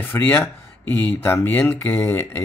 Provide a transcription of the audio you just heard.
Fría y también que